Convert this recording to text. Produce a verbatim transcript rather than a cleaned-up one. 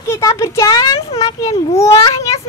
Kita berjalan semakin buahnya.